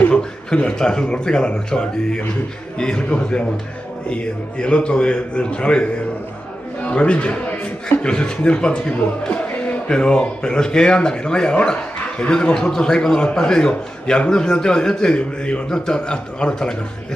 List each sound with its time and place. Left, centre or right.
0.1 s a man's voice: centre